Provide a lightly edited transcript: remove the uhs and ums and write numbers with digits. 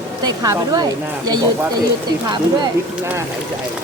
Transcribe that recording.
เตะขาไปด้วย อย่าหยุดอย่าหยุดเตะขาไปด้วย พลิกหน้าหายใจ